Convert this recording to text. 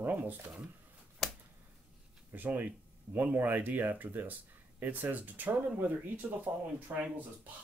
We're almost done. There's only one more idea after this. It says determine whether each of the following triangles is